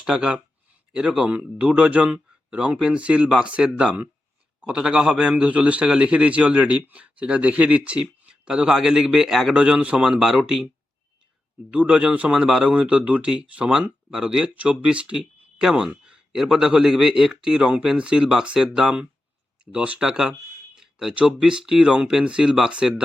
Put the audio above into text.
টাকা। এরকম 2 ডজন রং পেন্সিল বাক্সের দাম কত টাকা হবে? আমি 240 টাকা লিখে দিয়েছি অলরেডি, সেটা দেখিয়ে দিচ্ছি। তা দেখো, আগে লিখবে 1 ডজন সমান 12টি, 2 ডজন সমান 12 গুণিত 2টি সমান 12 দিয়ে 24টি, কেমন? এরপর দেখো লিখবে একটি রং পেন্সিল বাক্সের দাম 10 টাকা, তাহলে 24টি রং পেন্সিল বাক্সের দাম।